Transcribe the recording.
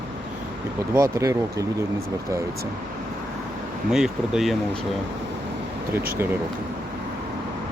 І по 2-3 роки люди не звертаються. Ми їх продаємо вже 3-4 роки.